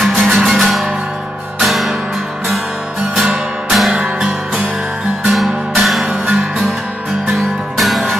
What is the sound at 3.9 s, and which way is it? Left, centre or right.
Music, centre.